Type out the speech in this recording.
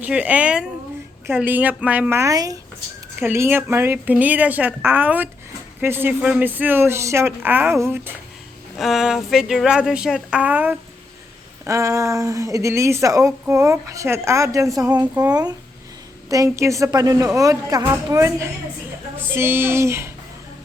N, Kalingap Maymay, Kalingap Marie Pineda, shout out. Christopher Misil, shout out. Federado, shout out. Edelisa Okop, shout out dyan sa Hong Kong. Thank you sa panunood kahapon. Si